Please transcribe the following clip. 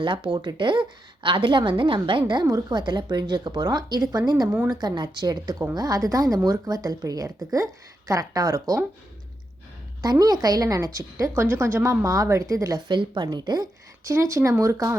நல்லா போட்டுட்டு அதில் வந்து நம்ம இந்த முறுக்கு வத்தலை பிழிஞ்சிக்க போகிறோம். இதுக்கு வந்து இந்த 3 கண் அச்சு எடுத்துக்கோங்க. அதுதான் இந்த முறுக்கு வத்தல் பிழியறதுக்கு கரெக்டாக இருக்கும். தண்ணியை கையில் நனச்சிக்கிட்டு கொஞ்சம் கொஞ்சமாக மாவு எடுத்து இதில் ஃபில் பண்ணிவிட்டு சின்ன சின்ன முறுக்காக.